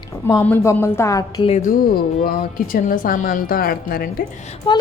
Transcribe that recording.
మామూలు బొమ్మలతో ఆడట్లేదు, కిచెన్లో సామాన్లతో ఆడుతున్నారంటే వాళ్ళు.